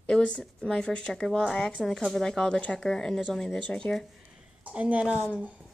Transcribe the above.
It was my first checker wall. I accidentally covered like all the checker, and there's only this right here. And then.